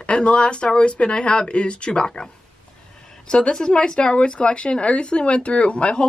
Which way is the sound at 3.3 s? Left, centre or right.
Left.